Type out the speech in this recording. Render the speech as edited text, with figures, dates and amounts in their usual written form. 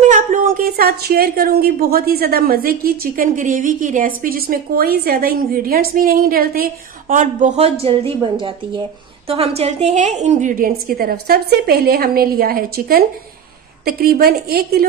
मैं आप लोगों के साथ शेयर करूंगी बहुत ही ज्यादा मजे की चिकन ग्रेवी की रेसिपी, जिसमें कोई ज्यादा इंग्रेडिएंट्स भी नहीं डलते और बहुत जल्दी बन जाती है। तो हम चलते हैं इंग्रेडिएंट्स की तरफ। सबसे पहले हमने लिया है चिकन, तकरीबन 1 किलो।